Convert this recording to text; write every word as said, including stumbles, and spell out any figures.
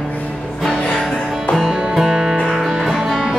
(no speech)